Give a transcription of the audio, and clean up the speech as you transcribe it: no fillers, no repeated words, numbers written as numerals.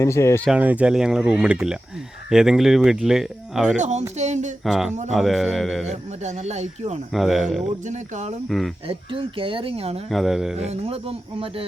അതിന് ശേഷമാണെന്ന് വെച്ചാൽ ഞങ്ങൾ റൂം എടുക്കില്ല. ഏതെങ്കിലും ഒരു വീട്ടിൽ അവർ ഹോം സ്റ്റേ ഉണ്ട്, ഇഷ്ടംപോലെ. അതെ അതെ അതെ അതെ മറ്റേ നല്ല ഐക്യമാണ്, ലോഡ്ജിനേക്കാളും ഏറ്റവും കെയറിങ് ആണ്. അതെ അതെ അതെ നിങ്ങളിപ്പം മറ്റേ.